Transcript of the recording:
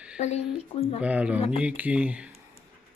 Baloniku. Baloniki.